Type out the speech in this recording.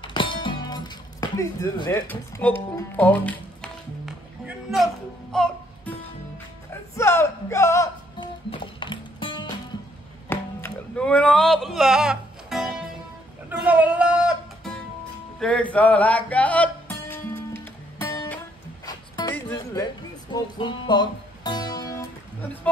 Please just let me smoke some pot. You know some pot. That's all I got. I'm doing an awful lot. I do know a lot. It takes all I got. Please just let me smoke some pot. Let me smoke.